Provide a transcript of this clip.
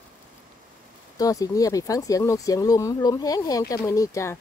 ต่อสิเงียบให้ฟังเสียงนกเสียงลม ลมแฮงๆ จ้ามื้อนี้จ้า